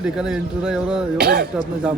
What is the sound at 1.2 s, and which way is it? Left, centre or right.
Speech, right.